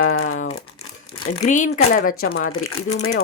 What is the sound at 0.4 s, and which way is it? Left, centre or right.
Crumpling, left.